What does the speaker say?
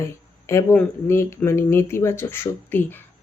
এবং মানে নেতিবাচক শক্তি।